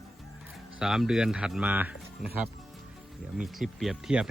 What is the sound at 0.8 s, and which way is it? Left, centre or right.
Speech, centre.